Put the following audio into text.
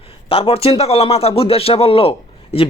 তারপর চিন্তা করলাম, মাথা বুদ্ধি এসে বললো যে।